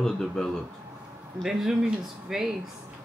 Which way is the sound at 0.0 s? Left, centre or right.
Centre.